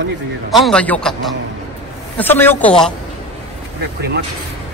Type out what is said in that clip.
案外良かった。その横は？これクレマチス。